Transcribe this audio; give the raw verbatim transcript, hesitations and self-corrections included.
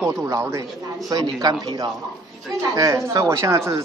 过度劳累，所以你肝疲劳。哎，所以我现在是。